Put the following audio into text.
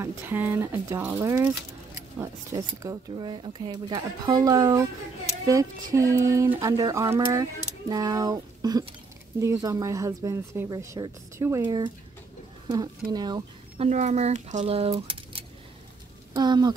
$10. Let's just go through it. Okay, we got a polo, 15, Under Armour. Now, these are my husband's favorite shirts to wear. You know, Under Armour, polo.